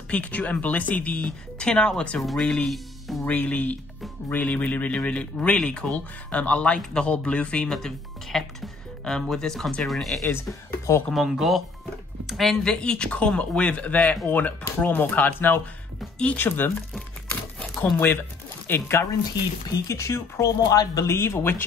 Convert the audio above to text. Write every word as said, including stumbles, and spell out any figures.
Pikachu and Blissey. The tin artworks are really, really, really, really, really, really, really cool. Um, I like the whole blue theme that they've kept um, with this, considering it is Pokemon Go. And they each come with their own promo cards. Now, each of them come with a guaranteed Pikachu promo, I believe, which